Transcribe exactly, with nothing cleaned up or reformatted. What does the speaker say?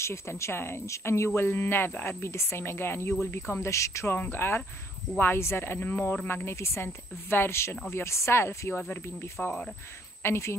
Shift and change, and you will never be the same again. You will become the stronger, wiser and more magnificent version of yourself you ever been before. And if you